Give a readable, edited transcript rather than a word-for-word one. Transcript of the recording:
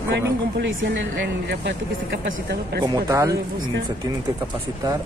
No hay ningún policía en Irapuato que esté capacitado para Como tal, se tienen que capacitar.